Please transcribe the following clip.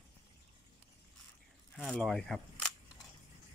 500ครับ